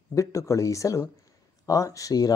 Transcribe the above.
ಬಿಟ್ಟು ಕಳುಹಿಸಲು ಆ.